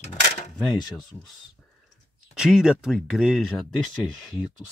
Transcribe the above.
Vem, Jesus. Tira a tua igreja deste Egito.